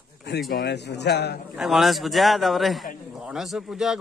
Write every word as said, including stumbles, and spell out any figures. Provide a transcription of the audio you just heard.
ଗଣେଶ ପୂଜା। ଗଣେଶ ପୂଜା, ତାପରେ ଗଣେଶ ପୂଜା।